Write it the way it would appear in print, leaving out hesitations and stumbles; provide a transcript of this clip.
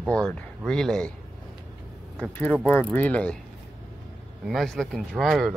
Board relay. Computer board relay. A nice looking dryer.